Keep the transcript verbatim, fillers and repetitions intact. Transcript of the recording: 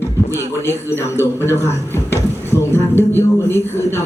ผู้หญิงคนนี้คือดำดงพระเจ้าค่ะ พระองค์ท่าน ดำดง คนนี้คือดำ